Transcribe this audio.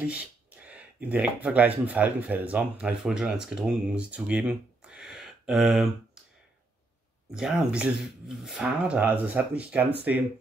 Im direkten Vergleich mit dem Falkenfelser, habe ich vorhin schon eins getrunken, muss ich zugeben. Ja, ein bisschen fader. Also es hat nicht ganz den.